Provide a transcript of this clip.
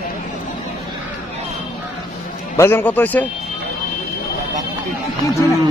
ভাইজান কত হয়েছে?